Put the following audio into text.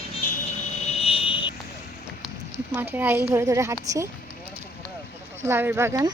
মাঠের আইল ধরে ধরে হাঁটছি, লাউয়ের বাগান।